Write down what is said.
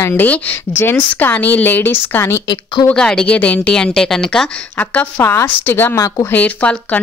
అండి. జెంట్స్ కానీ లేడీస్ కానీ ఎక్కువగా అడిగేది ఏంటి అంటే కనుక, అక్క ఫాస్ట్గా మాకు హెయిర్ ఫాల్.